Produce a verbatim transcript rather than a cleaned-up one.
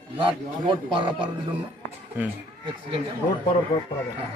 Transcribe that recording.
রাত রোড পারাপারের জন্য হুম। অ্যাক্সিডেন্ট। রোড পারাপার। হ্যাঁ।